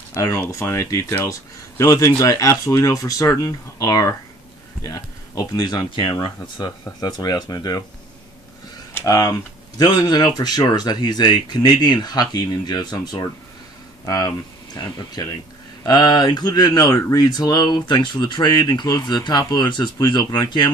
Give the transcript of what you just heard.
I don't know the finite details. The only things I absolutely know for certain are, yeah, open these on camera. That's what he asked me to do. The only things I know for sure is that he's a Canadian hockey ninja of some sort. I'm kidding. Included a note. It reads, "Hello, thanks for the trade." Enclosed at the top of it, it says, "Please open on camera."